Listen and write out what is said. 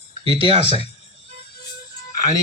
इतिहास आहे. आणि.